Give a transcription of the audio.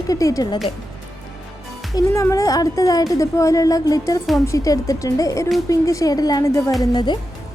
കിട്ടിയിട്ടുള്ളത്. ഇനി നമ്മൾ അടുത്തതായിട്ട് ഇതുപോലുള്ള glitter form sheet എടുത്തിട്ടുണ്ട്. ഒരു പിങ്ക് ഷെയ്ഡിലാണ് ഇത് വരുന്നത്.